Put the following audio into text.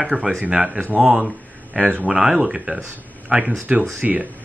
Sacrificing that as long as when I look at this, I can still see it.